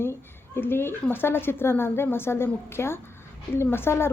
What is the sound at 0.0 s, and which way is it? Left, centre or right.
A woman's voice, left.